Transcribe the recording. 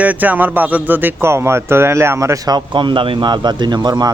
হচ্ছে আমার বাজেট যদি কম হয় তো তাহলে আমার সব কম দামি মাল বা 2 নম্বর মাল।